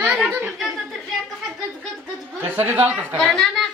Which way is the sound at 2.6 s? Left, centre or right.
Right.